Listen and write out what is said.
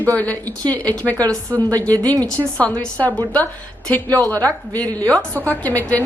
Böyle iki ekmek arasında yediğim için sandviçler burada tekli olarak veriliyor. Sokak yemeklerini